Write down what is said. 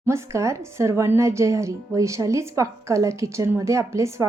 नमस्कार सर्वांना, जय हरी. वैशालीच पाककला किचनमध्ये आपले स्वागत.